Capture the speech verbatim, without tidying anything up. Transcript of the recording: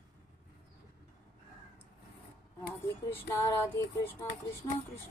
Radhe Krishna Radhe Krishna Krishna Krishna.